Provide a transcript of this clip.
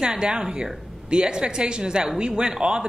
Not down here. The expectation is that we win all the